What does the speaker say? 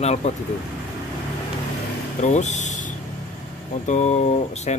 Knalpot itu. Terus untuk